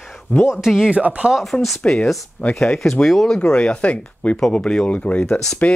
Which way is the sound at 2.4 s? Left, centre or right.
Left.